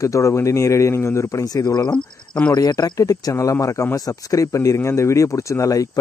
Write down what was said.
தொடர்பு கொண்டு நேரடியாக நீங்கள் வந்து விற்பனை செய்து கொள்ளலாம். நம்மளுடைய டிராக்டர்டெக் சேனலை மறக்காமல் சப்ஸ்கிரைப் பண்ணிடுங்க. இந்த வீடியோ பிடிச்சிருந்தா லைக்.